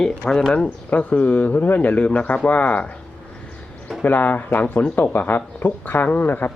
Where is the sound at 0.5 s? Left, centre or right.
Left.